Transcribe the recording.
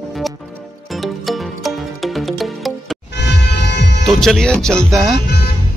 तो चलिए चलते हैं।